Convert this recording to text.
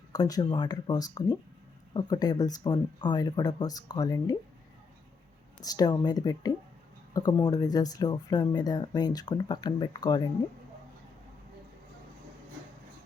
కొంచెం వాటర్ పోసుకుని ఒక table spoon oil కూడా పోసుకోవాలండి. స్టవ్ మీద పెట్టి ఒక 3 విజిల్స్ లో ఫ్లేమ్ మీద వేయించుకుని పక్కన పెట్టుకోవాలండి.